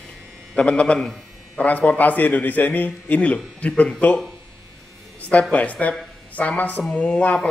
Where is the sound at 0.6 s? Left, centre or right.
Left.